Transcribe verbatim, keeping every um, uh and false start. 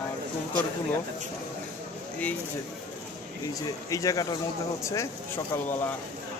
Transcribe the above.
আর কবুতরগুলো এই যে এই যে এই জায়গাটার মধ্যে হচ্ছে সকালবেলা।